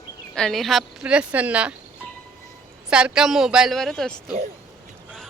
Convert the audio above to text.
आणि हा प्रसन्ना सारखा मोबाईलवरच असतो.